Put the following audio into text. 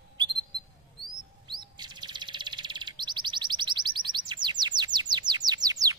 (no speech)